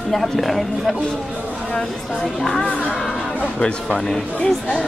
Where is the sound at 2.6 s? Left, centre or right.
Left.